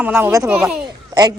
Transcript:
নামো, ব্যথা বাবা। এক।